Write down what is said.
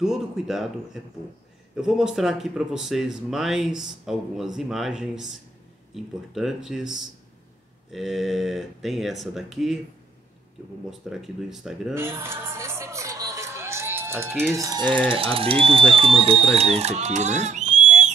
Todo cuidado é pouco. Eu vou mostrar aqui para vocês mais algumas imagens importantes. Tem essa daqui, que eu vou mostrar aqui do Instagram. Aqui, amigos aqui mandou pra gente aqui, né?